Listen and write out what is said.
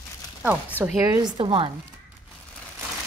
Oh, so here's the one.